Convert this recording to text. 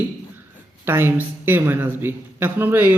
Times A minus B. এখন আমরা এই